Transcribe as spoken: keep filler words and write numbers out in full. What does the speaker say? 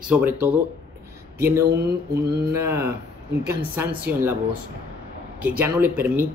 Sobre todo, tiene un, una, un cansancio en la voz que ya no le permite.